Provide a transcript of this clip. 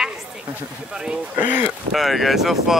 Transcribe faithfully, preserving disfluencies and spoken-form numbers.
Alright guys, so far.